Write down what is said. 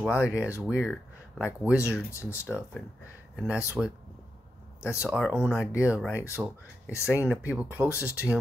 As weird, like wizards and stuff, and that's our own idea, right? So it's saying the people closest to him.